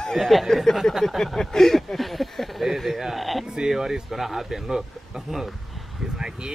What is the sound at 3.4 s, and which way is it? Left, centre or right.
Speech, centre.